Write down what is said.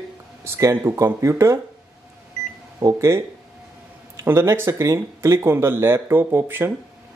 Scan to computer. OK. On the next screen, click on the laptop option.